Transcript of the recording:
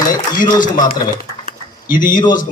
ఈ రోజుకు మాత్రమే, ఇది ఈ రోజుకు.